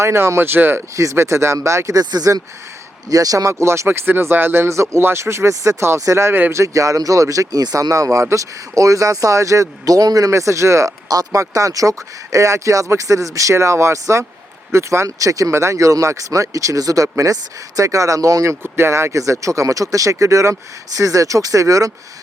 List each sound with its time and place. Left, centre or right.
0.0 s speech: right
2.0 s speech: right
11.1 s speech: right
18.6 s speech: right